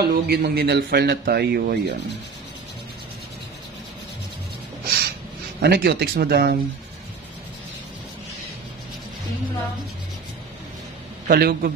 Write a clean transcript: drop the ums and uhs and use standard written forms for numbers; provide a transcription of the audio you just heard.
Kalugit, magni-nail file na tayo. Ayan. Ano cutex mo, dam? Kalihog ko.